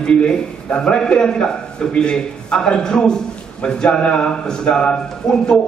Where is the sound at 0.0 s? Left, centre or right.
Centre.